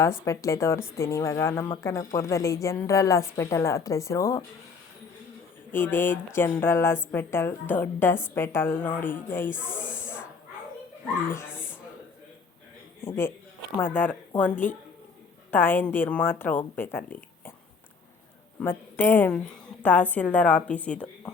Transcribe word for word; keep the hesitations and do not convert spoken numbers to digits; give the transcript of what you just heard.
ಹಾಸ್ಪಿಟ್ಲೇ ತೋರಿಸ್ತೀನಿ ಇವಾಗ. ನಮ್ಮ ಕನಕಪುರದಲ್ಲಿ ಜನರಲ್ ಹಾಸ್ಪಿಟಲ್ ಹತ್ರ ಹೆಸರು ಇದೇ. ಜನರಲ್ ಹಾಸ್ಪಿಟಲ್, ದೊಡ್ಡ ಹಾಸ್ಪಿಟಲ್ ನೋಡಿ ಗೈಸ್. ಇಲ್ಲಿ ಇದೆ ಮದರ್ ಓನ್ಲಿ, ತಾಯಂದಿರು ಮಾತ್ರ ಹೋಗ್ಬೇಕಲ್ಲಿ. ಮತ್ತು ತಹಸೀಲ್ದಾರ್ ಆಫೀಸ್ ಇದು.